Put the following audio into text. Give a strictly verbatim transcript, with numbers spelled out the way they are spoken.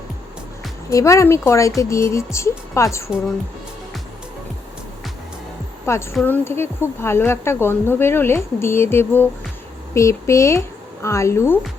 এবার আমি কড়াইতে দিয়ে দিচ্ছি পাঁচফোড়ন। পাঁচফোড়ন থেকে খুব ভালো একটা গন্ধ বেরোলে দিয়ে দেব পেঁপে, আলু।